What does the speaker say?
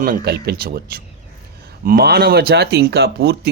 కల్పించవచ్చు. మానవ జాతి ఇంకా పూర్తి.